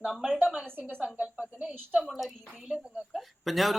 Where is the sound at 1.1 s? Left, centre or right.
Right.